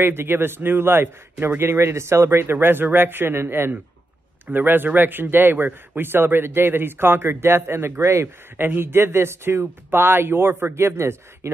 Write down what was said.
To give us new life. You know, we're getting ready to celebrate the resurrection and the resurrection day, where we celebrate the day that he's conquered death and the grave. And he did this to buy your forgiveness.